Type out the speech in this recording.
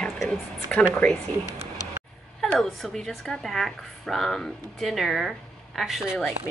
Happens. It's kind of crazy. Hello, so we just got back from dinner. Actually, like.